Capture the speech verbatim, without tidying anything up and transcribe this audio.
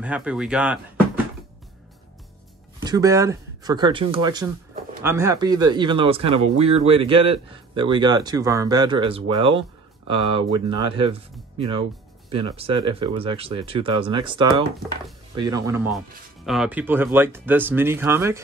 I'm happy we got Too Bad for Cartoon Collection. I'm happy that even though it's kind of a weird way to get it, that we got Tuvar and Baddrah as well. Uh, would not have, you know, been upset if it was actually a two thousand X style, but you don't win them all. Uh, people have liked this mini comic.